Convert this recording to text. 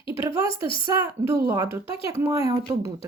І привести все до ладу, так як має ото бути.